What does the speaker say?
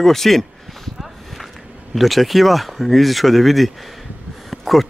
Njegov sin dočekiva, izišao da vidi ko.